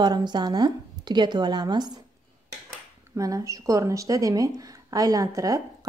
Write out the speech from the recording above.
Qatorimizni tugatib olamiz. Mana shu ko'rinishda, demak, aylantirib.